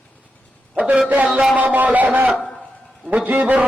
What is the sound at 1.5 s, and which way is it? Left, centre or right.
Speech, right.